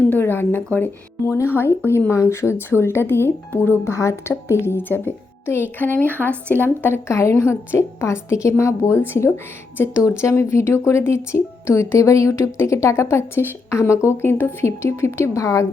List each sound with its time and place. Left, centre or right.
0.0 s a woman's voice: left
1.3 s a woman's voice: left
4.8 s a woman's voice: left
7.1 s speech: left